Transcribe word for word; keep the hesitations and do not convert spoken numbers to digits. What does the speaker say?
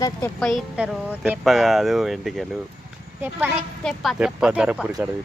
తెప్ప ఇస్తారు. తెప్ప కాదు, వెంట్రుకలు. తెప్పనే, తెప్ప. తెప్ప ధర్మపురి కాడ.